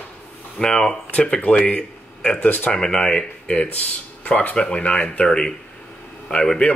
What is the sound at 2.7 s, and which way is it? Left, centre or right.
Speech, centre.